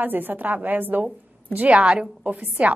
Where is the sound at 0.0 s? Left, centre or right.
Right.